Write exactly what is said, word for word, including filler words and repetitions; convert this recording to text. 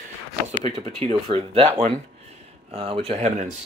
Also picked up a Tito for that one, uh, which I haven't installed.